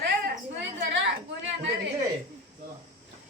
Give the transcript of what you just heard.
कोणी जरा कोणी येणार आहे?